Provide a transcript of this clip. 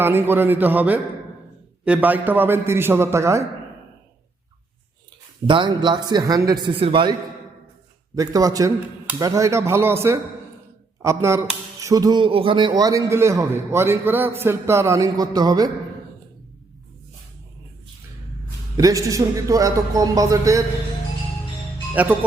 Running করে নিতে হবে। এই বাইকটা পাবেন 30,000 টাকায়। ডায়াং গ্যালাক্সি 100 সিসির বাইক দেখতে পাচ্ছেন। ব্যাটারিটা ভালো আছে, আপনার শুধু ওখানে ওয়ারিং দিলেই হবে, ওয়ারিং করে সেলফটা রানিং করতে হবে। রেজিস্ট্রেশন কিন্তু এত কম বাজেটের, এত।